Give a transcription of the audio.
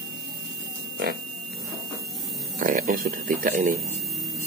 Nah, kayaknya sudah tidak ini.